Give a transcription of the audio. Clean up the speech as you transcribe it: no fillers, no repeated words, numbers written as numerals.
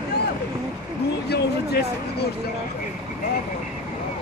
Ну, я уже 10 минут ждал.